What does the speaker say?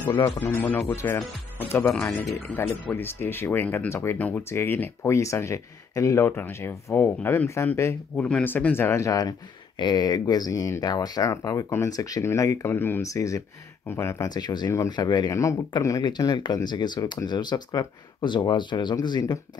Lwakho nombono ukuthi wena ucabangani-ke ngale police station wey'ngane zakwethu, nokuthi-ke inephoyisa nje elilodwa nje vo, ngabe mhlampe uhulumeni usebenza kanjani kwezinye iy'ndawo? Hlanga phaa kwi-comment section. Mina-ke igama lami nguMsizi, umfana phansi ejozini kwamhlabuyalingana. Uma uqala ungena kule channel, qinisekisa ucindezela usubscribe, uzokwazi ukuthola zonke izinto.